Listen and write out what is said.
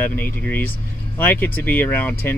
8 degrees. I like it to be around 10